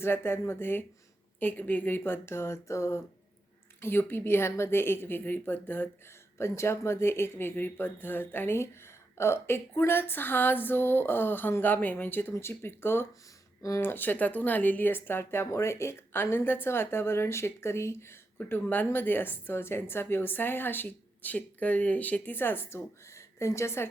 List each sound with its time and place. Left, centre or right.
0.0 s a woman's voice: left
6.4 s a woman's voice: left
13.6 s speech: left
13.8 s a woman's voice: left
18.3 s a woman's voice: left